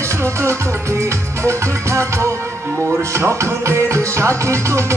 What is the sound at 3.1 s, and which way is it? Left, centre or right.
Music, right.